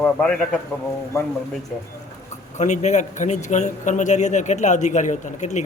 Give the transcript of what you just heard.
મારી નખત મન મન બેચ્યો. ખનીજ ભેગા ખનીજ કર્મચારી હતા, કેટલા અધિકારીઓ હતા અને કેટલી?